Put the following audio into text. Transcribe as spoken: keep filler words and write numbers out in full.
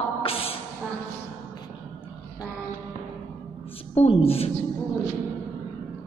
Fox. Five. Spoons. Spoon.